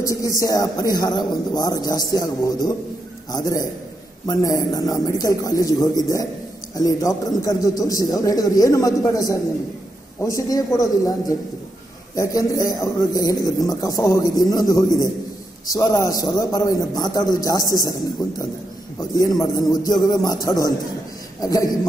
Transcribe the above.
ಚಿಕಿತ್ಸೆಯ ಪರಿಹಾರ ಒಂದು ವಾರ ಜಾಸ್ತಿ ಆಗಬಹುದು. ಆದರೆ ಮೊನ್ನೆ ನನ್ನ ಮೆಡಿಕಲ್ ಕಾಲೇಜಿಗೆ ಹೋಗಿದ್ದೆ, ಅಲ್ಲಿ ಡಾಕ್ಟ್ರನ್ನು ಕರೆದು ತೋರಿಸಿದೆ. ಅವ್ರು ಹೇಳಿದರು, ಏನು ಮದ್ದು ಬೇಡ ಸರ್, ನಿಮಗೆ ಔಷಧಿಯೇ ಕೊಡೋದಿಲ್ಲ ಅಂತ ಹೇಳ್ತಿದ್ರು. ಯಾಕೆಂದರೆ ಅವ್ರಿಗೆ ಹೇಳಿದರು, ನಿಮ್ಮ ಕಫ ಹೋಗಿದೆ, ಇನ್ನೊಂದು ಹೋಗಿದೆ, ಸ್ವರ ಪರವಾಗಿಲ್ಲ, ಮಾತಾಡೋದು ಜಾಸ್ತಿ ಸರ್ ನೀವು ಅಂತಂದರೆ. ಅವ್ರು ಏನು ಮಾಡೋದು, ನನ್ನ ಉದ್ಯೋಗವೇ ಮಾತಾಡುವಂತ. ಹಾಗಾಗಿ.